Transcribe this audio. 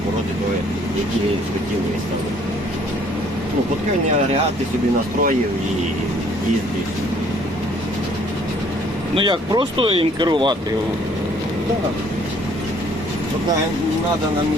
Обороти то, які він хотів виставити. Ну, подковні агрегати собі настроїв і їздиш. Ну як, просто їм керувати? Так. Поки треба нам.